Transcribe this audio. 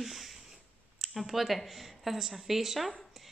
Οπότε θα σας αφήσω.